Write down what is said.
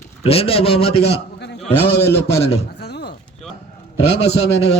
రెండో బహుమతిగా 50,000 రూపాయలండి. రామస్వామి.